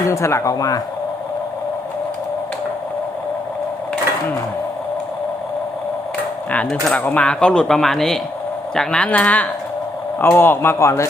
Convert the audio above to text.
ดึงสลักออกมา ดึงสลักออกมาก็หลุดประมาณนี้ จากนั้นนะฮะ เอาออกมาก่อนเลย